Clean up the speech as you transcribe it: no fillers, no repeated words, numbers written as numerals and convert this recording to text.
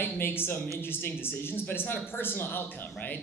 Make some interesting decisions, but it's not a personal outcome, right?